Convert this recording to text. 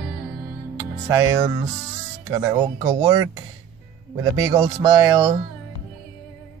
Zion's gonna go work with a big old smile.